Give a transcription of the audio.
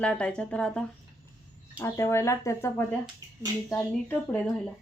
लाटायच्या. तर आता आत्या वय लागत्यात चपात्या, मी चालली कपडे धुवायला.